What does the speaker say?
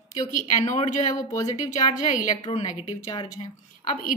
क्योंकि एनोड जो है वो पॉजिटिव चार्ज है, electron negative charge है। अब।